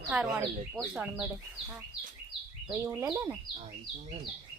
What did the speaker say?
સારું, આને પોષણ મળે. હા, તો એ હું લે લે ને. હા, એ તો લે.